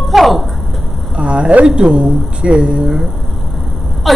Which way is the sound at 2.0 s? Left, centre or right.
Right.